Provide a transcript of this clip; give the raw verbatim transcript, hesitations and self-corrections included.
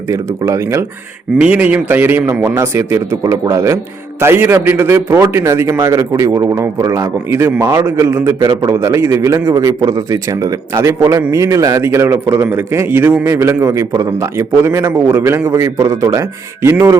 எடுத்துக்கொள்ளாதீங்கள். மீனையும் தயிரையும் நம்ம ஒன்றா சேர்த்து எடுத்துக்கொள்ளக்கூடாது. தயிர் அப்படின்றது புரோட்டீன் அதிகமாக இருக்கக்கூடிய ஒரு உணவுப் பொருள் ஆகும். இது மாடுகளிலிருந்து பெறப்படுவதால் இது விலங்கு வகை புரதத்தை சேர்ந்தது. அதே போல மீனில் அதிக அளவில் புரதம் இருக்கு. இதுவுமே விலங்கு வகை புரதம் தான். எப்போதுமே நம்ம ஒரு விலங்கு வகை புரதத்தோட இன்னொரு